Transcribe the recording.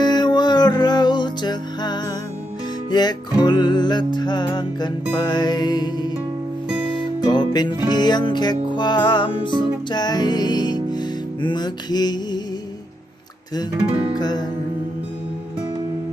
ว่าเราจะห่าง แยกคนละทางกันไป ก็เป็นเพียงแค่ความสุขใจ เมื่อคิดถึงกัน